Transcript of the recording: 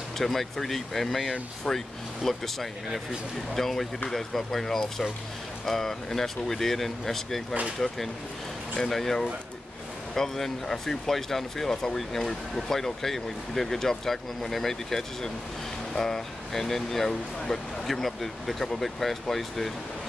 To make three deep and man free look the same, and the only way you could do that is by playing it off. So, and that's what we did, and that's the game plan we took. And you know, other than a few plays down the field, I thought we played okay, and we did a good job tackling them when they made the catches, and then, you know, but giving up the couple of big pass plays to